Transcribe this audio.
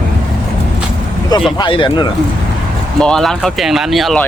ต้องสัมภาษณ์อีแหลนนู่นน่ะ บอกว่าร้านข้าวแกงร้านนี้อร่อย